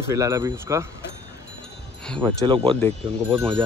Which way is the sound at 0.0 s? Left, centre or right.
Centre.